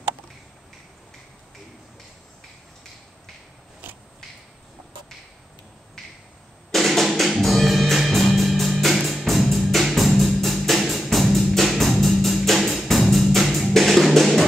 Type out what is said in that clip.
(no speech)